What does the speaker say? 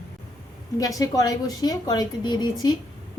গ্যাসে কড়াই বসিয়ে কড়াইতে দিয়ে দিয়েছি।